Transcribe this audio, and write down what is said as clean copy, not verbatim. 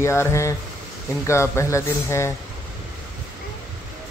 तैयार हैं, इनका पहला दिन है।